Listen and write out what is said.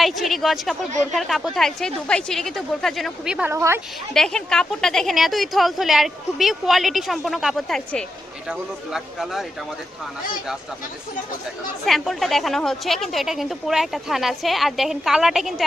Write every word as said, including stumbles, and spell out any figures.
Cherry গজ কাপড়, বোরখার কাপড় থাকছে। দুবাই চেরি কিন্তু বোরখার জন্য খুবই ভালো হয়। দেখেন কাপড়টা দেখেন, এতই থলথলে আর খুবই কোয়ালিটি সম্পন্ন কাপড় থাকছে। এটা হলো ব্ল্যাক কালার, এটা আমাদের থান আছে, জাস্ট আপনাদের সিম্পল দেখানো। স্যাম্পলটা দেখানো হচ্ছে, কিন্তু এটা কিন্তু পুরো একটা থান আছে। আর দেখেন কালারটা কিন্তু।